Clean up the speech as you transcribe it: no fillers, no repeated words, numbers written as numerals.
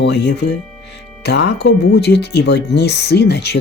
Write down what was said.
Ноевы, тако будет и во дни Сына.